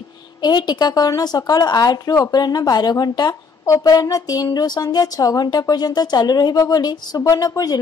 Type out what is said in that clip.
ଏହି ଟୀକାକରଣ ସକାଳ 8ରୁ ଅପରାହ୍ନ 12 ଘଣ୍ଟା ଓ ଅପରାହ୍ନ 3ରୁ ସନ୍ଧ୍ୟା 6 ଘଣ୍ଟା ପର୍ଯ୍ୟନ୍ତ ଚାଲୁ ରହିବ ବୋଲି ସୁବର୍ଣ୍ଣପୁର ଜିଲ୍ଲା।